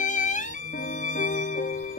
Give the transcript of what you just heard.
(no speech)